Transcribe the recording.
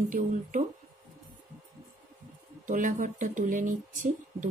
উল্টো, তোলা ঘরটা তুলে নিচ্ছি।